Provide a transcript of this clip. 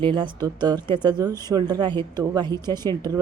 असतो. तर त्याचा जो शोल्डर आहे तो बाहीच्या सेंटरवर.